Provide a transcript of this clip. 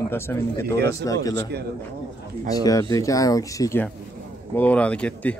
Tashlab ketaverasizlar akalar. Ichkarida ekan, ayol kishi ekan. Bo'laveradi, ketdik.